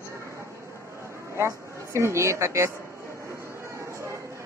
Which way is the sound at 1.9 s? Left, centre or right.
Right.